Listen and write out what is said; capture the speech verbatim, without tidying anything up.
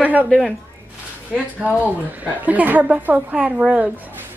I help doing? It's cold. Look at her buffalo plaid rugs.